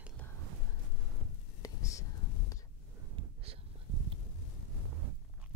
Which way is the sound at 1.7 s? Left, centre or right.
Left.